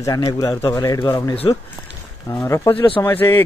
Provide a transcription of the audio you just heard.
जान्ने कुराहरू तपाईँलाई एड गराउनेछु। र पछिल्लो समय चाहिँ।